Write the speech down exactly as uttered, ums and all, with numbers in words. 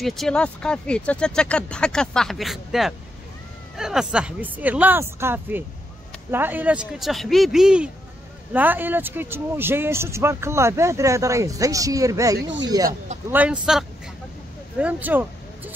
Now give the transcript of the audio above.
تي لاصقه فيه، تا تا كضحك اصاحبي خدام. راه صاحبي سير لاصقه فيه. العائلات كيت حبيبي، العائلات كيتمو جايين، شو تبارك الله بادر هذا راه يهز يشير باين وياه، الله ينصرك، فهمتوا؟